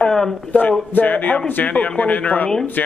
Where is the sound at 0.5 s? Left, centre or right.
Left.